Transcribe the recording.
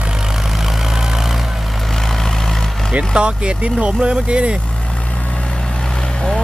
เห็นตอเกตดินถมเลยเมื่อกี้นี่ โอ้